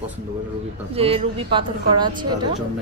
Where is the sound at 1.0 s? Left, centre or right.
Centre.